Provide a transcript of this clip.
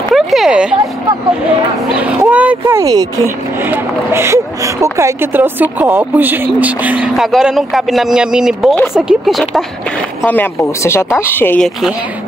Por quê? Uai, Kaique. O Kaique trouxe o copo, gente. Agora não cabe na minha mini bolsa aqui, porque já tá... Ó, minha bolsa já tá cheia aqui.